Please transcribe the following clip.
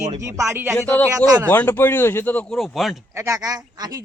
જિંદગી પાડી જાય તો ખેતર તો કોરો ભંડ પડ્યું છે, ખેતર તો કોરો ભંડ. એ કાકા, આખી.